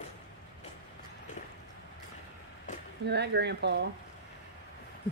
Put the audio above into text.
Look at that grandpa.